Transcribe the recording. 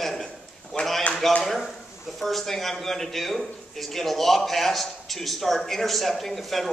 Amendment. When I am governor, the first thing I'm going to do is get a law passed to start intercepting the federal